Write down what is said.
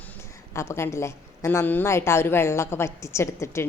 അപ്പോൾ കണ്ടില്ലേ, ഞാൻ നന്നായിട്ട് ആ ഒരു വെള്ളമൊക്കെ വറ്റിച്ചെടുത്തിട്ടുണ്ട്.